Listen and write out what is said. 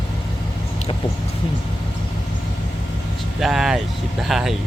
กระปุก คิดได้คิดได้